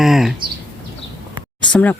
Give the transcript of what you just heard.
สำหรับ